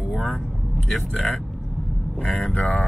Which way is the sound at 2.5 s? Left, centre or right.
Left.